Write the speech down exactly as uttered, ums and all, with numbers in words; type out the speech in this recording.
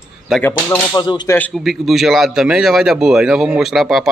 Daqui a pouco nós vamos fazer os testes com o bico do gelado também, já vai dar boa. Aí nós vamos mostrar pra